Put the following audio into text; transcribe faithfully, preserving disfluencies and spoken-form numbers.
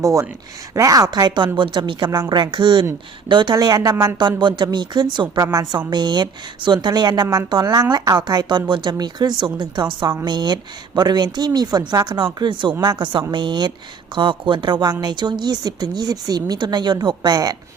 บน และอ่าวไทยตอนบนจะมีกำลังแรงขึ้น โดยทะเลอันดามันตอนบนจะมีคลื่นสูงประมาณ สอง เมตร ส่วนทะเลอันดามันตอนล่างและอ่าวไทยตอนบนจะมีคลื่นสูง หนึ่งถึงสอง เมตร บริเวณที่มีฝนฟ้าคะนองคลื่นสูงมากกว่า สอง เมตร ข้อควรระวังในช่วง ยี่สิบถึงยี่สิบสี่ มิถุนายน หกแปด